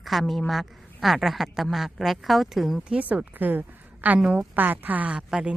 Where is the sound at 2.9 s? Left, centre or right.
Centre.